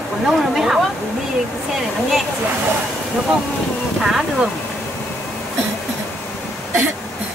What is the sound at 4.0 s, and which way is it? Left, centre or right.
Speech, centre.